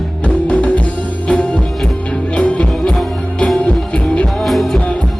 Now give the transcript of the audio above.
คืออันตรายมันดูคือร้ายใจ